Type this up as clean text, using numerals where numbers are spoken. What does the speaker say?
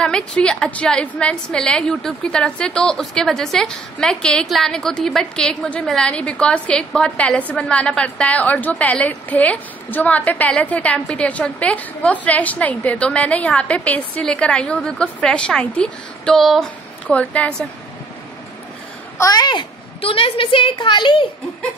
हमें 3 अचीवमेंट्स मिले हैं यूट्यूब की तरफ से, तो उसके वजह से मैं केक लाने को थी, बट केक मुझे मिला नहीं because cake बहुत पहले से बनवाना पड़ता है और जो वहाँ पे पहले थे टेम्पटेशन पे वो फ्रेश नहीं थे। तो मैंने यहाँ पे पेस्ट्री लेकर आई हूँ, वो बिल्कुल फ्रेश आई थी। तो खोलते हैं इसे। ओए तूने इसमें से एक खा ली?